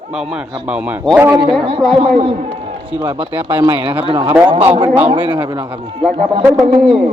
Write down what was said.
เบามากครับเบามาก โอ้นี่ครับ ปลายไม้ 400บ่แตะไปใหม่นะครับพี่น้องครับเบาเป็นเบาเลยนะครับพี่น้องครับนี่ แล้วก็บังไฟบังนี้